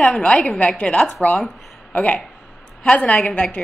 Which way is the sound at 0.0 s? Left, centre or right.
Centre.